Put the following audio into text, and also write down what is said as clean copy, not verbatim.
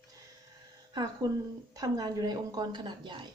หากคุณทำงานอยู่ในองค์กรขนาดใหญ่